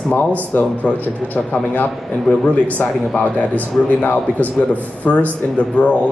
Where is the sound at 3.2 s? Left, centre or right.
Left.